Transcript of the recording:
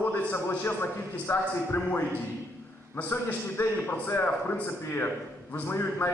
Проводиться величезна кількість акцій прямої дії. На сьогоднішній день, і про це, в принципі, визнають навіть.